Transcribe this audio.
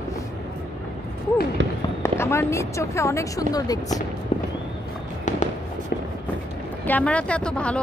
আমার নিজ চোখে অনেক সুন্দর দেখছি, ক্যামেরাতে এত ভালো।